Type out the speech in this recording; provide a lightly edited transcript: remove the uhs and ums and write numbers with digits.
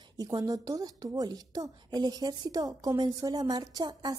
Y cuando todo estuvo listo, el ejército comenzó la marcha.